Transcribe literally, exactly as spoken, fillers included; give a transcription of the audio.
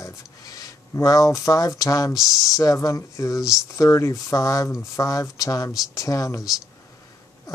Well, five times seven is thirty-five, and five times ten is